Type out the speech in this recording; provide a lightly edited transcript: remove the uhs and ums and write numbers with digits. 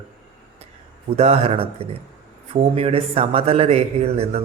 ഉദാഹരണത്തിന്, ഭൂമിയുടെ സമതലരേഖയിൽ നിന്ന്.